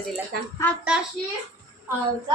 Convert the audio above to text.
दिला सांग. आताशी.